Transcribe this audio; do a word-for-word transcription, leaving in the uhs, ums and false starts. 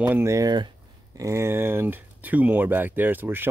One there and two more back there. So we're showing.